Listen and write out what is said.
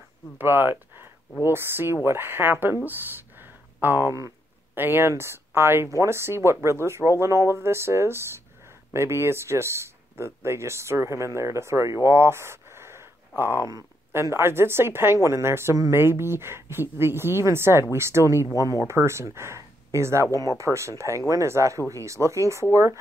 but we'll see what happens. And I want to see what Riddler's role in all of this is. Maybe it's just that they just threw him in there to throw you off. And I did say Penguin in there, so maybe he even said we still need one more person. Is that one more person Penguin? Is that who he's looking for?